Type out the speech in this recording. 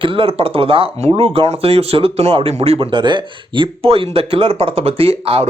Killer படத்தில் தான் முழு கவனத்தையும் செலுத்தணும் அப்படின்னு முடிவு பண்ணிட்டாரு. இப்போ இந்த கில்லர் படத்தை பற்றி அவர்